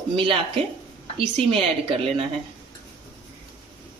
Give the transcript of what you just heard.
मिला के इसी में ऐड कर लेना है।